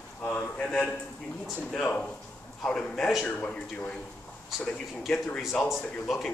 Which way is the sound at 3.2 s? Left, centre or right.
Centre.